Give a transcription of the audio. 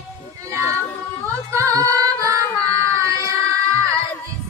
लहू को बहाया।